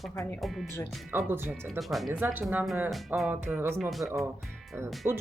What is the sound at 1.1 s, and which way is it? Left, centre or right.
Speech, right.